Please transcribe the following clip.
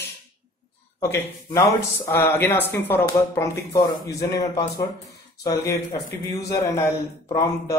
Okay, now it's again asking for prompting for username and password. So I'll give FTP user and I'll prompt.